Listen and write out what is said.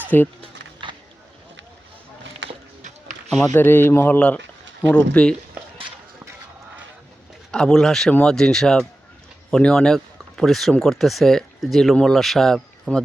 উপস্থিত আমাদের এই মহল্লার মুরব্বী আবুল হাশেম মুয়াজ্জিন সাহেব, উনি অনেক পরিশ্রম করতেছে। জিলু মোল্লা সাহেব আমাদের।